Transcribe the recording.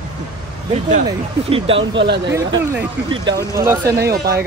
बिल्कुल नहीं, फिर डाउनफॉल आ जाएगा। बिल्कुल नहीं, फिर डाउनफॉल लोग से नहीं हो पाएगा।